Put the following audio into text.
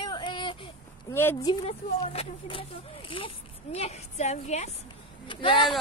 Nie, dziwne słowo na tym filmie to nie chcę, wiesz? Nie no.